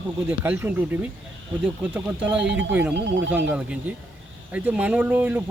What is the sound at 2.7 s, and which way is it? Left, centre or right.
Speech, centre.